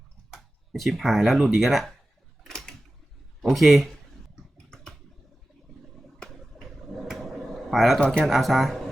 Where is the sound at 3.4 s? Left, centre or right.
Centre.